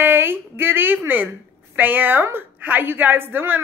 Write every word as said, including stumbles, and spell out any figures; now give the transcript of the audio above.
Hey, good evening, fam. How you guys doing?